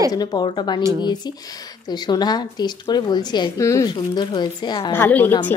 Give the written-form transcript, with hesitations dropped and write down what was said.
জন্য পরোটা বানিয়ে দিয়েছি। তো সোনা টেস্ট করে বলছি আর কি, খুব সুন্দর হয়েছে। আর ভালো লেগেছে।